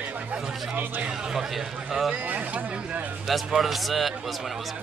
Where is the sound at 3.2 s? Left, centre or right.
Centre.